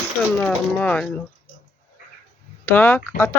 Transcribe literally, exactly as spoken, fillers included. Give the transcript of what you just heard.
Все нормально. Так, а там.